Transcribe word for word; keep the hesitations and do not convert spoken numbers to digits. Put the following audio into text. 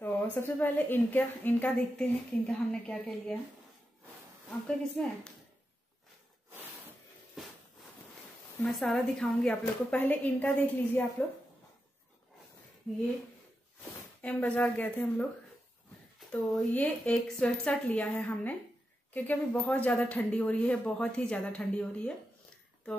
तो सबसे पहले इनका इनका देखते हैं कि इनका हमने क्या क्या लिया है। आपका किसमें है, मैं सारा दिखाऊंगी आप लोग को। पहले इनका देख लीजिए आप लोग। ये एम बाज़ार गए थे हम लोग, तो ये एक स्वेट शर्ट लिया है हमने, क्योंकि अभी बहुत ज़्यादा ठंडी हो रही है, बहुत ही ज़्यादा ठंडी हो रही है। तो।